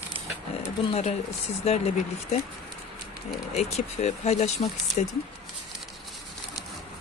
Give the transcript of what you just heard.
Bunları sizlerle birlikte ekip paylaşmak istedim.